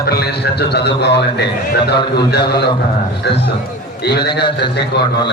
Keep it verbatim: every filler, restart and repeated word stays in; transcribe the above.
పిల్లలకి స్ట్రెస్ చదువుకోవాలంటే, పెద్దవాళ్ళకి ఉద్యోగాల్లో స్ట్రెస్, ఈ విధంగా స్ట్రెస్ ఎక్కువ అవడం వల్ల.